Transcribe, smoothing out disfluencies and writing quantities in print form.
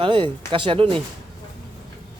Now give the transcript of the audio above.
Ano eh, kasya dun eh.